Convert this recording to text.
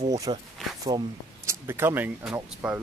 Water from becoming an oxbow.